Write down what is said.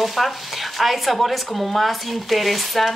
Hay sabores como más interesantes.